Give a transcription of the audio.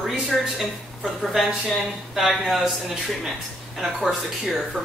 Research and for the prevention, diagnosis, and the treatment, and of course the cure for